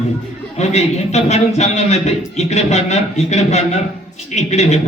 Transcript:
Okay, इथं फाडून चालणार नाही, ते इकडे फाडणार, इकडे फाडणार, इकडे.